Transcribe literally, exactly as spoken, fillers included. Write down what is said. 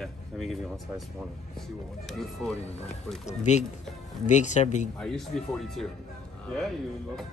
Let me give you one size smaller. See what one size. You're forty, not forty-two. Big, big sir, big. I used to be forty-two. Yeah, you look.